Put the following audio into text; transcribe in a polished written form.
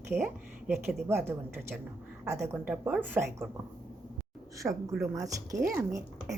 রেখে দেবো আধা ঘন্টার জন্য। আধা ঘন্টা পর ফ্রাই করব। সবগুলো মাছকে আমি।